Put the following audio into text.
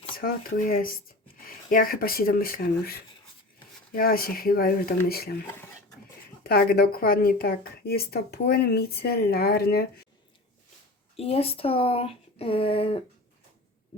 Co tu jest? Ja chyba się domyślam już. Ja się chyba już domyślam. Tak, dokładnie tak. Jest to płyn micelarny. Jest to.